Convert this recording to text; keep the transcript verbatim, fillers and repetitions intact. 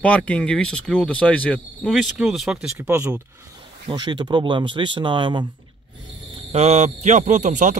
Parkingi, visas kļūdas aiziet. Nu, visas kļūdas faktiski pazūd no šī te problēmas risinājuma. Uh, jā, protams,